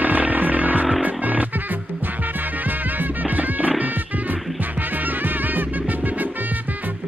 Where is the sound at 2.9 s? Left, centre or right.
Right.